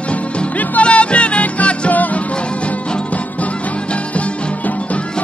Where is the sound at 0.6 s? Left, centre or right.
Left.